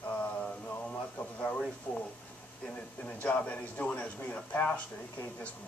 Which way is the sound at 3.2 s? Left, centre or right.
Left.